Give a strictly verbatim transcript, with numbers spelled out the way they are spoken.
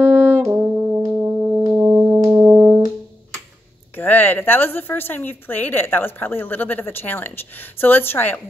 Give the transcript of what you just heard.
Good. If that was the first time you've played it, that was probably a little bit of a challenge. So let's try it.